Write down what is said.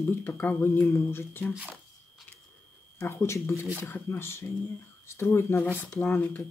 Быть пока вы не можете. А хочет быть в этих отношениях. Строит на вас планы.